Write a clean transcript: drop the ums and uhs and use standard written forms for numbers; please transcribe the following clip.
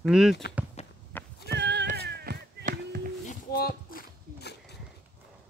Nick. 10-3.